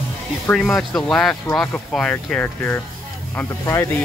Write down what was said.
He's pretty much the last Rockafire character. I'm surprised they